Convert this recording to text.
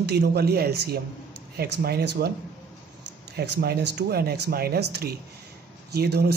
तीनों का लिया LCM, x minus 1, x minus 2 and x minus 3। ये दोनों।